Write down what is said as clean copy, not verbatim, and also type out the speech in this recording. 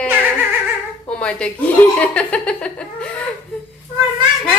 ও মা, এটা কি? হ্যাঁ।